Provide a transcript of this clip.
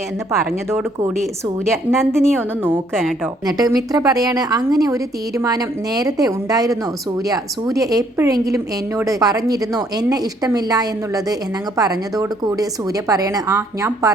എന്ന് പറഞ്ഞതോടുകൂടി സൂര്യ നന്ദിനിയെ ഒന്ന് നോക്കുകയാണ് കേട്ടോ. എന്നിട്ട് മിത്ര പറയാണ്, അങ്ങനെ ഒരു തീരുമാനം നേരത്തെ ഉണ്ടായിരുന്നോ സൂര്യ? സൂര്യ എപ്പോഴെങ്കിലും എന്നോട് പറഞ്ഞിരുന്നോ എന്നെ ഇഷ്ടമില്ല എന്നുള്ളത് എന്നങ്ങ് പറഞ്ഞതോടുകൂടി സൂര്യ പറയാണ്, ആ ഞാൻ